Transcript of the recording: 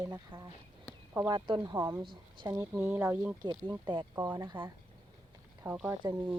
นะคะ เพราะว่าต้นหอมชนิดนี้เรายิ่งเก็บยิ่งแตกกอนะคะ เขาก็จะมี